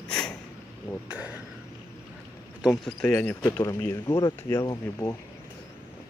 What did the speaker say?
Вот. В том состоянии, в котором есть город, я вам его.